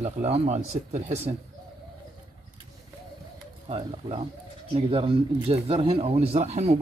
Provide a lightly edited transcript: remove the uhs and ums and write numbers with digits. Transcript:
الأقلام مال ست الحسن، هاي الأقلام نقدر نجذرهن أو نزرعهن.